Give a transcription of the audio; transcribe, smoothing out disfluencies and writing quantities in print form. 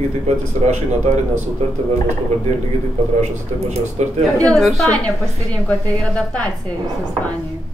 Lygiai taip pat įsirašo į notarinę sutartį vardas, pavardė ir lygiai taip pat rašosi toj pačioj sutartyje. Kodėl Ispaniją pasirinkote ir adaptaciją jūsų Ispanijoje?